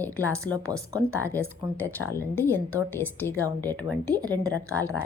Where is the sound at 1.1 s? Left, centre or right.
Centre.